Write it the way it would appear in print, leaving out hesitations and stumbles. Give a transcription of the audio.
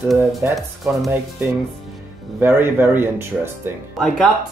That's gonna make things very, very interesting. I got